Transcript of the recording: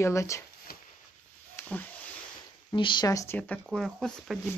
Делать. Ой, несчастье такое, господи.